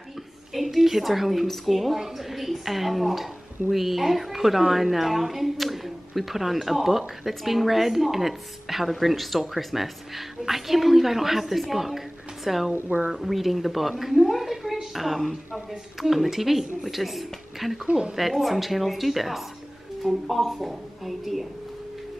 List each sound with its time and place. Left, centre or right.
0.5 s a woman's voice: centre
12.8 s speech: right
13.1 s a woman's voice: centre